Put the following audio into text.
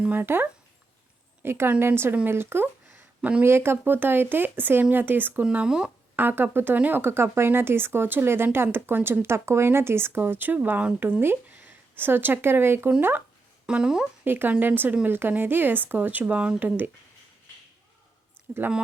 అన్నమాట. ఈ condensed milk మనం ఏ కప్పుతో అయితే సేమియా తీసుకున్నామో ఆ కప్పుతోనే ఒక కప్పు అయినా తీసుకోవచ్చు, లేదంటే అంత కొంచెం తక్కువైనా తీసుకోవచ్చు, బాగుంటుంది. సో చక్కెర వేయకుండా మనము ఈ కండెన్స్డ్ మిల్క్ అనేది వేసుకోవచ్చు, బాగుంటుంది. ఇట్లా.